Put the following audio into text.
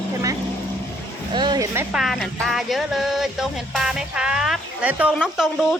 ใช่ไหม เออ เห็นไหมปลาน่ะปลาเยอะเลย ตรงเห็นปลาไหมครับไหนตรงน้องตรงดู